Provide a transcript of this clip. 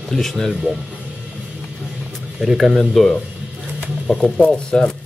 Отличный альбом. Рекомендую. Покупался.